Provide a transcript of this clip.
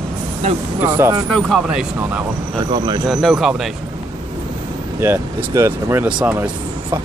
No, Good stuff. No carbonation on that one. No carbonation. No carbonation. Yeah, it's good. And we're in the sun and it's fucking.